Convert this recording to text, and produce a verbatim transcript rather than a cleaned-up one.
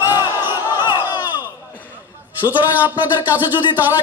সুতরাং আপনাদের কাছে যদি তারা।